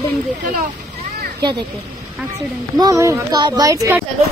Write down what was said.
क्या देखे? Accident. No, bike.